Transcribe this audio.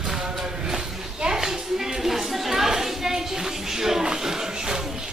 Gerçekten. Hiçbir şey olmaz. Hiçbir şey olmaz.